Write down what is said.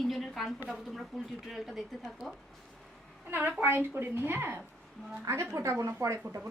তিনজনের কান ফোটাবো, তোমরা ফুল টিউটোরিয়ালটা দেখতে থাকো। না, আমরা পয়েন্ট করে নিই। হ্যাঁ, আগে ফোটাবো না, পরে ফোটাবো।